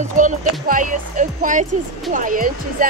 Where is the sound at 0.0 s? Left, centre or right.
Right.